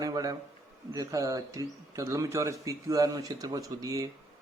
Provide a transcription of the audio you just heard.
વડે લંબચોરસ PQR નું ક્ષેત્રફળ શોધીએ.